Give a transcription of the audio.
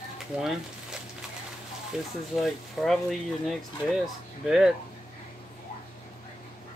One. This is like probably your next best bet.